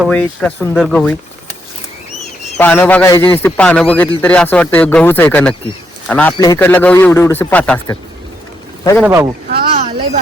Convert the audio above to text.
गहू आहे, इतका सुंदर गहू आहे. पानं बघा, याची नुसती पानं बघितली तरी असं वाटतं हे गहूच आहे का नक्की. आणि आपल्या इकडला गहू एवढे एवढेसे पात असतात, है का ना बाबू? हा, लय.